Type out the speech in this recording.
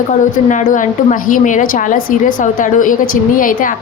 అడుగుతున్నాడు అంటూ మహి మీద చాలా సీరియస్ అవుతాడు. ఇక చిన్ని అయితే.